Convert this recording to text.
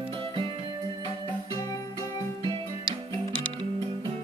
(no speech)